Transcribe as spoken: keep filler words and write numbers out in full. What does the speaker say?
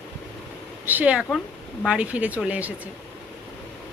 সে এখন বাড়ি ফিরে চলে এসেছে।